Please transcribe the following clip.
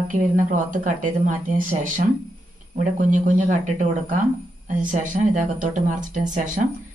ബാക്കി വരുന്ന cloth cut ചെയ്ത് മാറ്റിയതിന് ശേഷം ഇവിടെ കുഞ്ഞു കുഞ്ഞു കട്ടിട്ട് കൊടുക്കാം. അതിനുശേഷം ഇതകത്തോട്ട് മറിച്ചിട്ടതിന് ശേഷം.